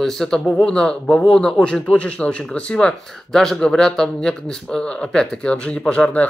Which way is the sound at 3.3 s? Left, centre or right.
Centre.